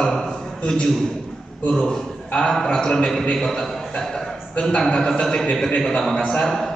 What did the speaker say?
7 huruf A Peraturan DPRD Kota tentang Tata Tertib DPRD Kota Makassar.